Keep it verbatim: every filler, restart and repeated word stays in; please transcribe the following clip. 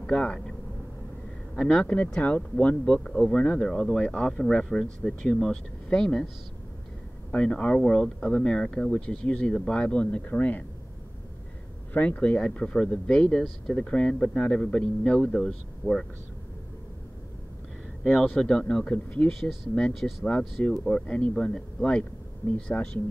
God. I'm not going to tout one book over another, although I often reference the two most famous in our world of America, which is usually the Bible and the Quran. Frankly, I'd prefer the Vedas to the Quran, but not everybody know those works. They also don't know Confucius, Mencius, Lao Tzu, or anyone like Musashi.